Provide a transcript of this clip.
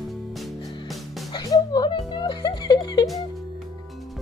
I don't want to do it.